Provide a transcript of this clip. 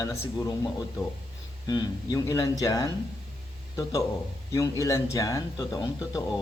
Na sigurong mauto. Yung ilan dyan, totoo. Yung ilan dyan, totoong totoo.